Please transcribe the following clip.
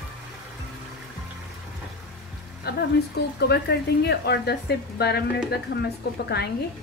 अब हम इसको कवर कर देंगे और 10 से 12 मिनट तक हम इसको पकाएंगे।